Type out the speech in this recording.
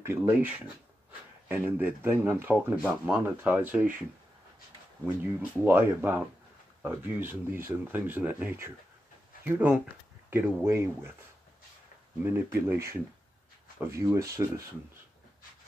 Manipulation. And in that thing I'm talking about monetization, when you lie about views and these and things of that nature, you don't get away with manipulation of U.S. citizens.